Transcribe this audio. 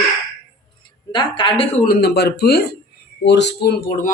இந்த கடுகு உளுந்தம் பருப்பு ஒரு ஸ்பூன் போடுவோம்.